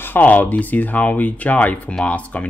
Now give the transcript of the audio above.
This is how we jive mass.